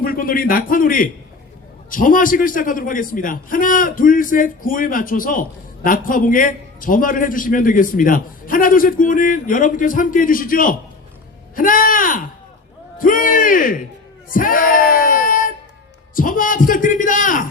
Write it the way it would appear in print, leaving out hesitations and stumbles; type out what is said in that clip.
불꽃놀이 낙화놀이 점화식을 시작하도록 하겠습니다. 하나, 둘, 셋, 구호에 맞춰서 낙화봉에 점화를 해주시면 되겠습니다. 하나, 둘, 셋 구호는 여러분께서 함께 해주시죠. 하나, 둘, 셋! 점화 부탁드립니다.